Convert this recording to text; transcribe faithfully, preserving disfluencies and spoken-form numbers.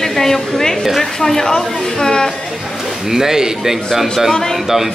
Ben je op gewicht? Druk van je af? Of, uh... Nee, ik denk dan, dan, dan.